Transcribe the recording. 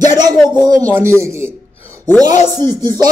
They don't go borrow money again. 160.